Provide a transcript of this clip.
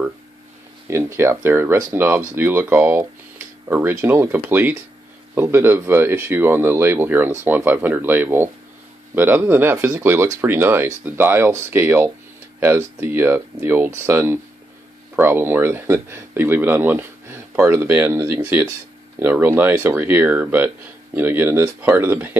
End cap there. The rest of the knobs do look all original and complete. A little bit of issue on the label here, on the Swan 500 label. But other than that, physically it looks pretty nice. The dial scale has the old sun problem where they leave it on one part of the band, and as you can see, it's real nice over here, but get in this part of the